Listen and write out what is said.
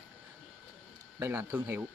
Đây là thương hiệu.